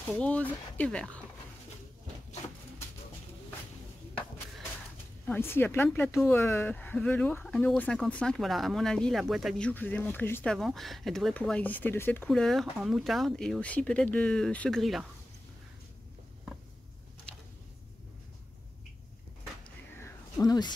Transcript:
Rose et vert. Alors ici, il y a plein de plateaux velours, 1,55 €. Voilà, à mon avis, la boîte à bijoux que je vous ai montré juste avant, elle devrait pouvoir exister de cette couleur, en moutarde et aussi peut-être de ce gris-là. On a aussi